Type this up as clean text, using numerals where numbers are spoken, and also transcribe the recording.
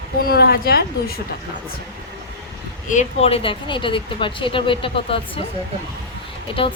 15,200 টাকা আছে। এরপরে দেখেন এটা দেখতে পাচ্ছি, এটার ওয়েটটা কত আছে? এটা হচ্ছে।